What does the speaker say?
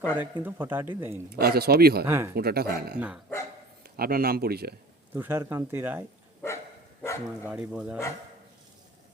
করে, কিন্তু ফোটাটি দেয়নি। আচ্ছা, সবই হয়, হ্যাঁ। ফোঁটাটা হয় না। না। আপনার নাম পরিচয়? তুষারকান্তি রায়, আমার বাড়ি বোদড়া।